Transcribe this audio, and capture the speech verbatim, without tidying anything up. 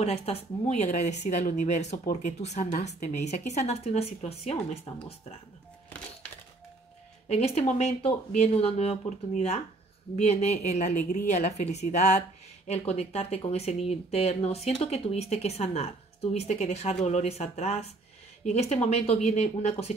Estás muy agradecida al universo porque tú sanaste, me dice. Aquí sanaste una situación, me está mostrando. En este momento viene una nueva oportunidad, viene la alegría, la felicidad, el conectarte con ese niño interno. Siento que tuviste que sanar, tuviste que dejar dolores atrás. Y en este momento viene una cosecha.